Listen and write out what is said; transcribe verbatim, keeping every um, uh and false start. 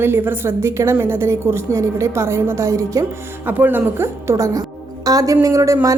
ഇവർ ശ്രദ്ധിക്കണം എന്നതിനെക്കുറിച്ച് ഞാൻ ഇവിടെ പറയുന്നതായിരിക്കും. അപ്പോൾ നമുക്ക് തുടങ്ങാം. ആദ്യം നിങ്ങളുടെ.